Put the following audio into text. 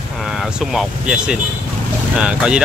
Ở số 1 Yersin. Có gì.